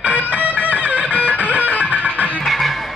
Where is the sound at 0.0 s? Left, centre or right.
Right.